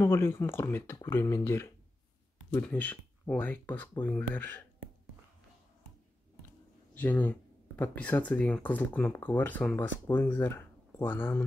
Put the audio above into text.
Ассалаумағалейкум, құрметті көрермендер! Өтініш, лайк басып қойыңыздаршы. Және подписаться деген қызыл кнопка бар, соны басып қойыңыздар, қуанамын.